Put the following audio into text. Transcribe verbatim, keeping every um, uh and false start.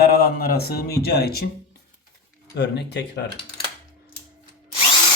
Dar alanlara sığmayacağı için örnek tekrar.